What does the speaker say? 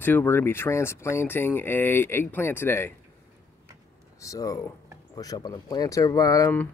We're going to be transplanting a eggplant today. So, push up on the planter bottom.